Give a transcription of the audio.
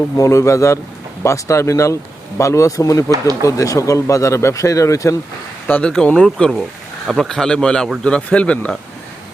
Moulvibazar bus terminal, Balua সমনি পর্যন্ত যে সকল বাজারে ব্যবসায়ীরা রয়েছেন তাদেরকে অনুরোধ করব, আপনার খালে ময়লা আবর্জনা ফেলবেন না।